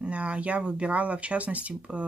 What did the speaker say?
Я выбирала, в частности,